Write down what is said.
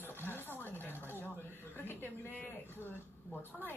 수 없는 상황이 된 거죠. 그렇기 때문에 그 뭐 천하의.